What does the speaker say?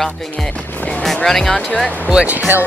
Dropping it and then running onto it, which helps.